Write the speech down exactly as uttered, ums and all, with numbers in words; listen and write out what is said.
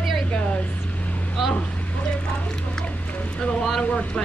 There he goes. Oh, Well, they're probably that's a lot of work, but.